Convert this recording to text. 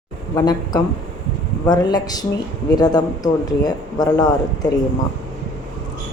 வணக்கம். வரலட்சுமி விரதம் தோன்றிய வரலாறு தெரியுமா?